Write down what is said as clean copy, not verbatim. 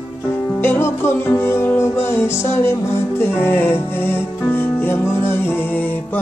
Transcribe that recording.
Eloko nini oloba esalema te, yango na ye.